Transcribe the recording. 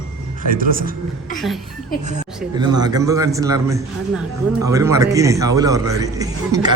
ഹൈദ്രോസ. പിന്നെ നാഗന്തോ കാണിച്ചില്ലാർന്ന്. അവര് മടക്കിനി ആവൂല പറഞ്ഞവര്.